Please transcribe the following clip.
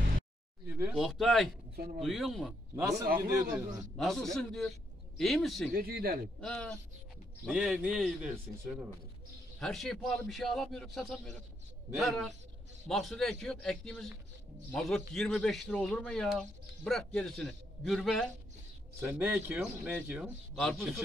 Gidiyor. Oktay, duyuyor musun? Nasıl gidiyor diyor. Nasılsın diyor. İyi misin? Geç gidelim. Ha. Niye iyi değilsin söyle bana. Her şey pahalı, bir şey alamıyorum, satamıyorum. Ne? Zarar. Mahsul ekiyor, ektiğimiz mazot 25 lira olur mu ya? Bırak gerisini. Gürbe, Sen ne ekiyorsun? Ne ekiyorsun? Karpuz.